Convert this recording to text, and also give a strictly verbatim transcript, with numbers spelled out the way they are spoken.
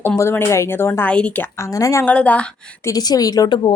ഒമ്പത് മണി കഴിഞ്ഞതുകൊണ്ടായിരിക്കാം. അങ്ങനെ ഞങ്ങളിതാ തിരിച്ച് വീട്ടിലോട്ട് പോകും.